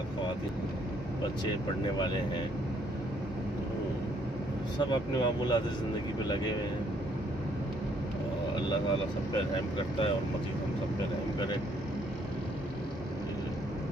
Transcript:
ख़वातीन, बच्चे पढ़ने वाले हैं, तो सब अपने मामूलात ज़िंदगी पे लगे हुए हैं। और अल्लाह ताला सब पे रहम करता है और मज़ीद हम सब पे रहम करे।